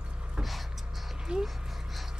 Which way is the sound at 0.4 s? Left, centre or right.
Centre.